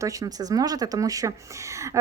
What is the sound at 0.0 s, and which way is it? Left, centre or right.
Speech, centre.